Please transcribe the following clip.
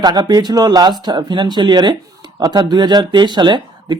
টাকা পেয়েছিল last financial ইয়ারে, অর্থাৎ 2023 সালে।